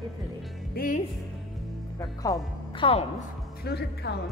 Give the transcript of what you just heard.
Italy. These are called columns, fluted columns.